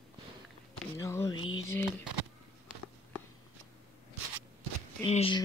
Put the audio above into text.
No reason. It's